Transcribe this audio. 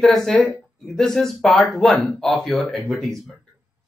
तरह से this is part 1 of your advertisement.